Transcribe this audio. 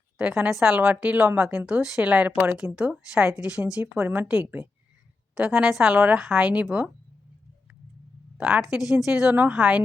তো এখানে সালোয়ারটি লম্বা কিন্তু সেলাইয়ের পরে কিন্তু 37 ইঞ্চি পরিমাণ টিকবে। তো এখানে সালোয়ারের হাই নিব। তো 38 ইঞ্চির জন্য হাই।